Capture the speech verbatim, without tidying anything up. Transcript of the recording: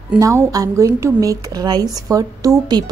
Now I'm going to make rice for two people.